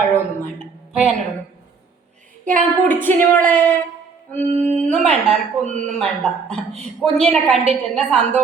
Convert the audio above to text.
പഴമൊന്നും വേണ്ട. പയ്യനോട് ഞാൻ കുടിച്ചിന് മോളെ, ഒന്നും വേണ്ട, എനക്കൊന്നും വേണ്ട. കുഞ്ഞിനെ കണ്ടിട്ട് തന്നെ സന്തോഷം.